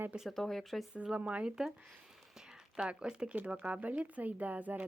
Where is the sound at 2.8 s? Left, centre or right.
Centre.